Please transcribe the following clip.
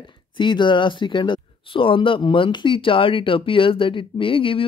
See the last three candles. So on the monthly chart, it appears that it may give you